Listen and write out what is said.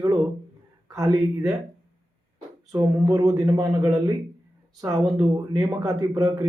ಖಾಲಿ ಇದೆ. ಸೊ ಮುಂಬರುವ ದಿನಮಾನಗಳಲ್ಲಿ ಸಹ ಒಂದು ನೇಮಕಾತಿ ಪ್ರಕ್ರಿಯೆ.